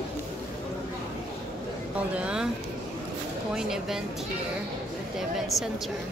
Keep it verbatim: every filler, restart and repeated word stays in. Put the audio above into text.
All the coin event here at the event center.